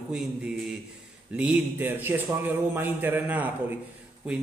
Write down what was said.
Quindi l'Inter, ci escono anche Roma, Inter e Napoli. Quindi.